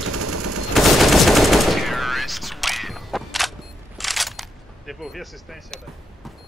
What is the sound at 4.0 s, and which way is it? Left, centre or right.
Single-lens reflex camera, centre.